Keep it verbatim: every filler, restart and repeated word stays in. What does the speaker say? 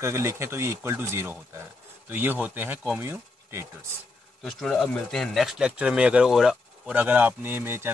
करके लिखें तो ये equal to zero होता है। तो ये होते हैं कॉम्यूटेटर्स। तो स्टूडेंट अब मिलते हैं नेक्स्ट लेक्चर में। अगर और और अगर आपने मेरे चैनल।